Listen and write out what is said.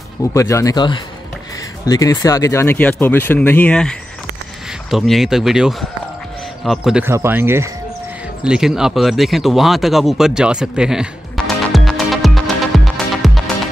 ऊपर जाने का, लेकिन इससे आगे जाने की आज परमिशन नहीं है, तो हम यहीं तक वीडियो आपको दिखा पाएंगे। लेकिन आप अगर देखें तो वहाँ तक आप ऊपर जा सकते हैं।